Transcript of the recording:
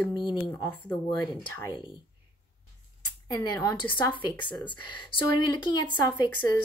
The meaning of the word entirely. And then on to suffixes. So when we're looking at suffixes,